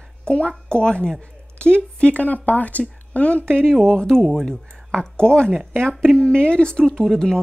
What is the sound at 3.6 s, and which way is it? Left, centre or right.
Speech, centre.